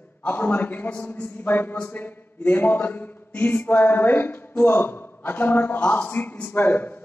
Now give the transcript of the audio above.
అప్పుడు మనకి ఏమొస్తుంది? సి బయటకు వస్తే ఇది ఏమవుతుంది? T square by 2 అవుతుంది. అట్లా మనకు half C tea square.